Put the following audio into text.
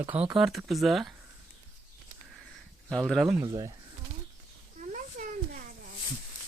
Kalk artık bıza. Kaldıralım mı bızayı? Ama sen de.